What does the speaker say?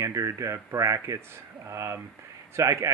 Standard brackets. So I